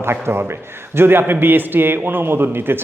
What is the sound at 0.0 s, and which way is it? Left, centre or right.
A man's voice, right.